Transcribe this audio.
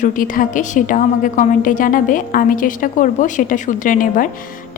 ত্রুটি থাকে সেটাও আমাকে কমেন্টে জানাবে, আমি চেষ্টা করব সেটা শুধরে নেবার।